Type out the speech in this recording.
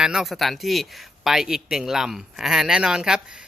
นอกสถานที่ไปอีกหนึ่งลำแน่นอนครับ